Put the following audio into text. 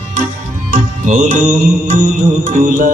কলমগুলো।